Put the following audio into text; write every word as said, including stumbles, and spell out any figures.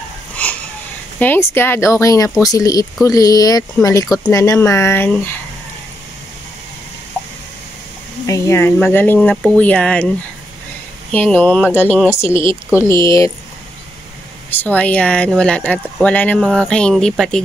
Thanks God, okay na po si Liit Kulit. Malikot na naman. Ayan, magaling na po yan. Yan o, magaling na si Liit Kulit. So, ayan, wala, at, wala na mga kahindi, pati.